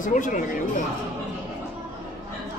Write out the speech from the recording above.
Solstrålinger gjorde det.